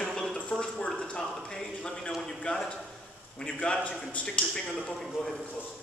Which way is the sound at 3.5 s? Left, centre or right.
Left.